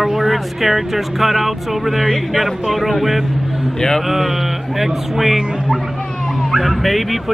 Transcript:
Wars characters cutouts over there you can get a photo with. Yep. X-Wing that maybe.